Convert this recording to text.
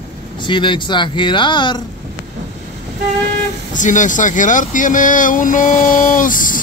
Sin exagerar, tiene unos